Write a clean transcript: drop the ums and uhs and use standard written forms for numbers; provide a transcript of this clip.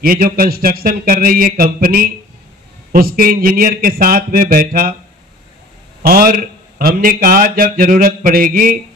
ये जो कंस्ट्रक्शन कर रही है कंपनी, उसके इंजीनियर के साथ में बैठा और हमने कहा जब जरूरत पड़ेगी।